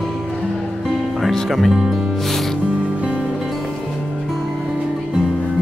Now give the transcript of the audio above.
All right, it's coming.